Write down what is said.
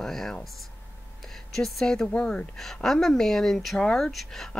My house. Just say the word. I'm a man in charge.